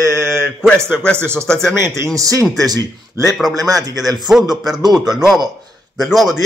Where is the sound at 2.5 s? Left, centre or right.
Right.